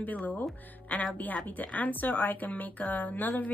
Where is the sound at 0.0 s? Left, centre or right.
Left.